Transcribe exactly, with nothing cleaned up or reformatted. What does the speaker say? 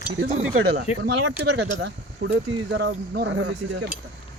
इथंच होती कडेला, पण मला वाटतं बरं का दादा, पुढं ती जरा नॉर्मली.